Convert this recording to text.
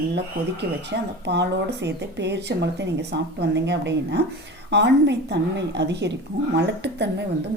நல்லா கொதிக்க வச்சு அந்த பாலோடு சேர்த்து பேரிச்சம்பழத்தை நீங்கள் சாப்பிட்டு வந்தீங்க அப்படின்னா ஆண்மை தன்மை அதிகரிக்கும், மலட்டுத்தன்மை வந்து.